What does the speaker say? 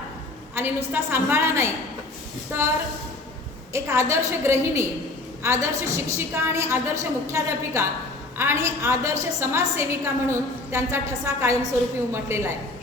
आणि नुसता सांभाळा नाही, तर एक आदर्श गृहिणी, आदर्श शिक्षिका आणि आदर्श मुख्याध्यापिका आणि आदर्श समाजसेविका म्हणून त्यांचा ठसा कायमस्वरूपी उमटलेला आहे.